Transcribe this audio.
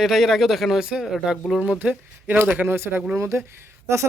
এটা এর আগেও দেখানো হয়েছে ডার্ক ব্লুর মধ্যে, এটাও দেখানো হয়েছে ডার্ক ব্লুর মধ্যে। তাছাড়া।